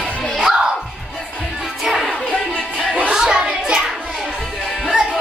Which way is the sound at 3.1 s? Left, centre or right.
Centre.